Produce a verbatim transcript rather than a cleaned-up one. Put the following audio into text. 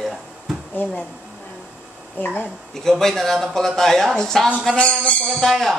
Amen. Amen. Ikaw ba'y nananampalataya? Saan ka nananampalataya?